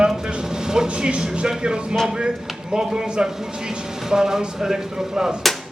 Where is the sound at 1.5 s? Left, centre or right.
Right.